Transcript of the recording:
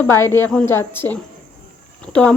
বাইরে এখন যাচ্ছে। তো।